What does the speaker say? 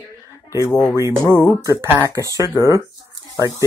They will remove the pack of sugar like